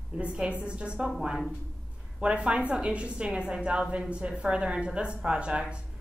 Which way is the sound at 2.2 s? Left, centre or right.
Centre.